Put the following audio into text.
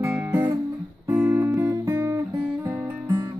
(no speech)